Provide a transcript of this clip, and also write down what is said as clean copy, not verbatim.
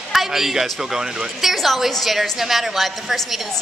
How do you guys feel going into it? There's always jitters, no matter what. The first meet of the